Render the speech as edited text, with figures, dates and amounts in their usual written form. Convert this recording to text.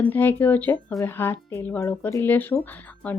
બંધાઈ ગયો છે. હવે હાથ તેલવાળો કરી લેશું અને.